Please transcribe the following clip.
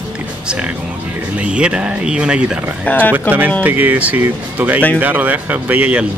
O sea, como que la higuera y una guitarra. Supuestamente que si tocáis guitarra de aja veía al